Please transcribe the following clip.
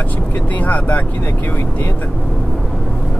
Porque tem radar aqui, né? Que é 80.